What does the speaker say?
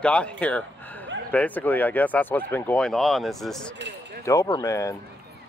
Got here. Basically, I guess that's what's been going on, is this Doberman.